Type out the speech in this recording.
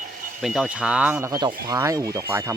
เป็นเจ้าช้างแล้วก็เจ้าควายโอ้โหเจ้าควายทำ